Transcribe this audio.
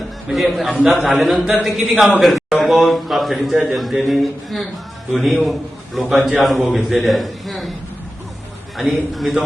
म्हणजे आमदार झाल्यानंतर ते किती कामं करतील? अनुभव पाथर्डीच्या जनतेने दोन्ही लोकांचे अनुभव घेतलेले आहेत आणि मी तर.